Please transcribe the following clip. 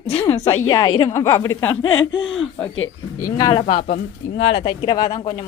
சையாயிரம். அப்போ அப்படித்தான். ஓகே, இங்கால பார்ப்போம். இங்கால தைக்கிறவா தான் கொஞ்சம்.